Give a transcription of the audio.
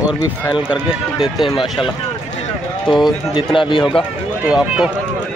और भी फाइनल करके देते हैं माशाल्लाह। तो जितना भी होगा तो आपको।